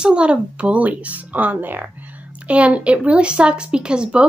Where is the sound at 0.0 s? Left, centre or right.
Right.